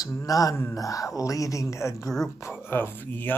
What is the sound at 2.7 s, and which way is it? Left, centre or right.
Speech, left.